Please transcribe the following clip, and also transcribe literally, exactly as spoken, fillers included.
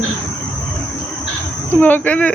നോക്കത്.